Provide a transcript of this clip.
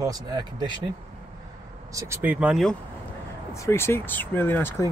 Important air conditioning, 6-speed manual, 3 seats, really nice clean.